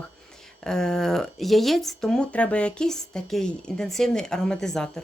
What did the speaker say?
яєць, тому треба якийсь такий інтенсивний ароматизатор.